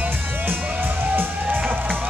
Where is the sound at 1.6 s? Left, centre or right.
Right.